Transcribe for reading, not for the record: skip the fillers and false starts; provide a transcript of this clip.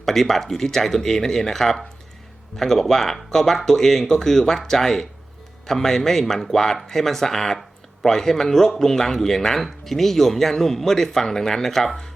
ปฏิบัติอยู่ที่ใจตนเองนั่นเองนะครับ ท่านก็บอกว่าก็วัดตัวเองก็คือวัดใจ ทำไมไม่หมั่นกวาดให้มันสะอาด ปล่อยให้มันรกรุงรังอยู่อย่างนั้น ทีนี้โยมย่านุ่มเมื่อได้ฟังดังนั้นนะครับ